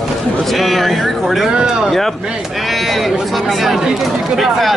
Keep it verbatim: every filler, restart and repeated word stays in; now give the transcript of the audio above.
What's going on? Are you recording? Yep. Hey, what's up, man? Big fan.